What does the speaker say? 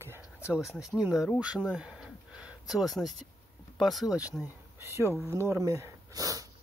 Целостность не нарушена. Целостность посылочной. Все в норме.